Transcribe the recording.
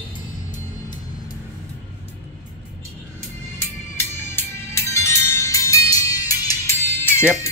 Chép.